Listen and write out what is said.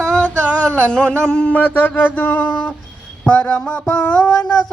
నాదాలను నమ్మదగదు. పరమ పావన.